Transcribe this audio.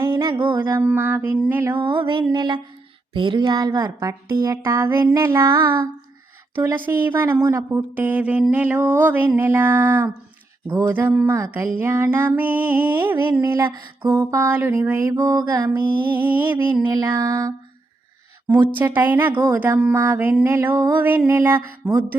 అయిన గోదమ్మ వెన్నెలో వెన్నెల, పెరియాళ్వార్ పట్టియట వెన్నెల, తులసీవనమున పుట్టే వెన్నెలో వెన్నెల, గోదమ్మ కళ్యాణమే వెన్నెల, గోపాలుని వైభోగమే వెన్నెల. ముచ్చటైన గోదమ్మ వెన్నెలో వెన్నెల, ముద్దు.